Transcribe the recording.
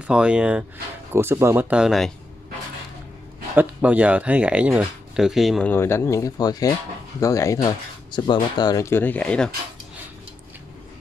Phôi của Super Master này ít bao giờ thấy gãy nha mọi người, trừ khi mọi người đánh những cái phôi khác có gãy thôi. Super Master nó chưa thấy gãy đâu.